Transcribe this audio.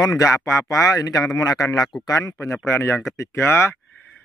Nggak apa-apa, ini Kang Temon akan lakukan penyepraian yang ketiga.